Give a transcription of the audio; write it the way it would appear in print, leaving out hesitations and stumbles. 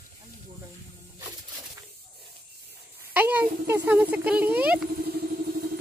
Ayan, kasama sa kulit.